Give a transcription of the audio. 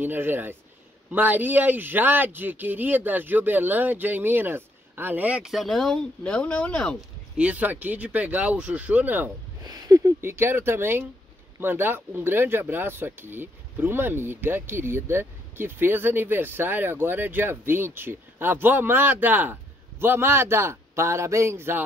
Minas Gerais. Maria e Jade, queridas de Uberlândia, em Minas. Alexa, não, não, não, não. Isso aqui de pegar o chuchu, não. E quero também mandar um grande abraço aqui para uma amiga querida que fez aniversário agora dia 20. A Vó Amada! Vó Amada, parabéns a